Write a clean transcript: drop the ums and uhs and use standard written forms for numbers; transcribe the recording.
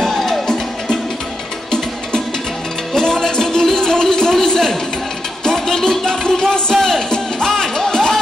Alex pentru Ulise, Ulise, Ulise! Toată nunta frumoasă! Hai!